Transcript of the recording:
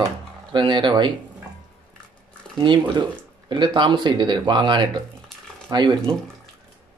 ഇത്രയും നേരമായി. ഇനിയും ഒരു വലിയ താമസമില്ല ഇത് വാങ്ങാനായിട്ട്. ആയി വരുന്നു.